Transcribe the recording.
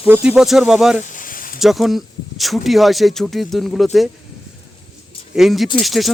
প্রতি বছর বাবার যখন ছুটি হয় সেই ছুটির দিনগুলোতে এনজিপি স্টেশন।